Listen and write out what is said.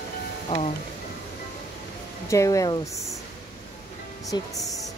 Oh. Jewels. 6.